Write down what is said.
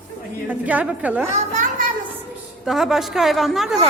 Hadi gel bakalım. Daha başka hayvanlar da var.